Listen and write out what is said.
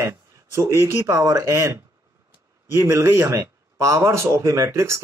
N. So A की power N ये मिल गई हमें। Powers of a matrix.